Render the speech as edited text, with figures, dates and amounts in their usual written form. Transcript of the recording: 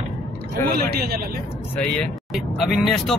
वो लेटिया जला ले। सही है। अभी नेस्तो।